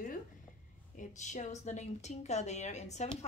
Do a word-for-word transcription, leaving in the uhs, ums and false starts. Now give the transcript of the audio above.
It shows the name Tinka there in seven.